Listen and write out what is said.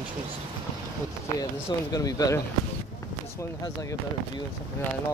Entrance. So yeah, this one's gonna be better. This one has like a better view and stuff like that. And